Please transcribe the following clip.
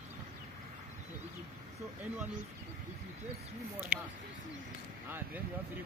So anyone who, if you chase him or her, then you have three.